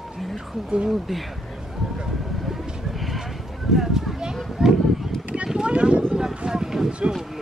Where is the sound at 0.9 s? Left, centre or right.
Centre.